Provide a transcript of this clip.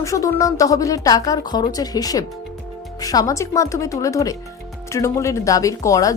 সংসদ উন্নয়ন তহবিলের টাকার খরচের হিসেব সামাজিক মাধ্যমে তুলে ধরে তৃণমূলের দাবির কড়া।